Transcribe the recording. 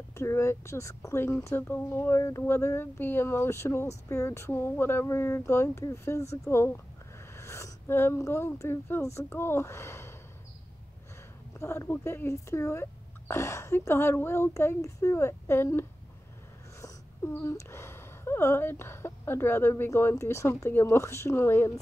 Through it, just cling to the Lord, whether it be emotional, spiritual, whatever you're going through, physical. I'm going through physical. God will get you through it. God will get you through it, and I'd rather be going through something emotionally and